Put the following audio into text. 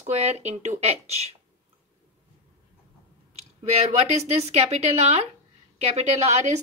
Square into h, where what is this capital R? Capital R is